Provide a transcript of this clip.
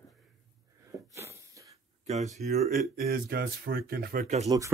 Guys, here it is, guys. Freaking fresh, guys. Looks